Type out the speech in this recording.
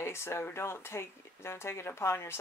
So don't take it upon yourself.